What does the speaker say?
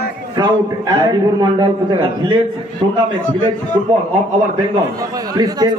Crowd and Gazipur Mondal কোথায় গেল? Village tournament, village football of our Bengal. Please tell.